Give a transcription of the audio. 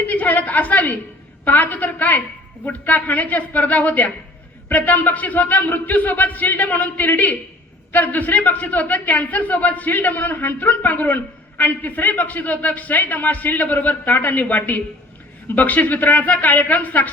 ती जाहिरात असावी. पाहतो तर काय, गुटखा खाण्याच्या स्पर्धा होत्या. प्रथम बक्षीस होतं मृत्यूसोबत शिल्ड म्हणून तिरडी, तर दुसरे बक्षीस होतं कॅन्सर सोबत शिल्ड म्हणून हंतरुण पांघरून आणि तिसरे बक्षीस होतं क्षय दमा शिल्ड बरोबर ताट आणि वाटी. बक्षीस वितरणाचा कार्यक्रम.